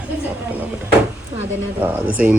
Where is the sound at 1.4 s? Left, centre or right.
Centre.